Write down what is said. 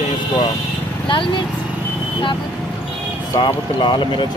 इसको आप? लाल मिर्च साबुत। साबुत लाल मिर्च।